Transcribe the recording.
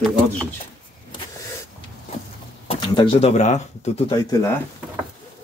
Odżyć. Także dobra, to tutaj tyle.